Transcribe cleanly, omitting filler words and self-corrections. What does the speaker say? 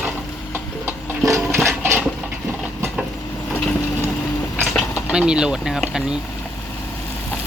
ไม่มีโหลดนะครับคันนี้